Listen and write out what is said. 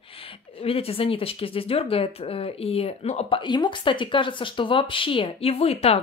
Видите, за ниточки здесь дергает. И, ну, ему, кстати, кажется, что вообще, и вы так.